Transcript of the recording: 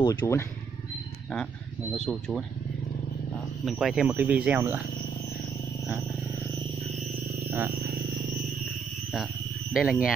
Của chú này. Đó, vườn cao su của chú này. Đó, mình quay thêm một cái video nữa. Đó. Đó. Đó. Đây là nhà.